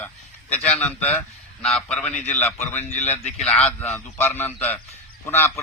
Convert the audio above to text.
त्याच्यानंतर ना परभणी जिल्हा, परभणी जिल्ह्यात देखील आज दुपारनंतर पुन्हा.